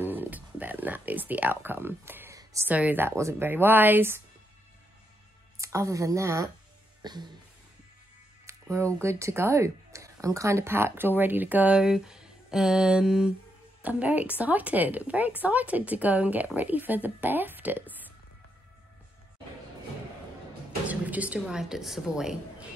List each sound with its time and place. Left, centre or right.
0.0 s speech: centre
5.6 s a woman's voice: centre
7.0 s music: centre
8.5 s a woman's voice: centre
20.8 s speech: centre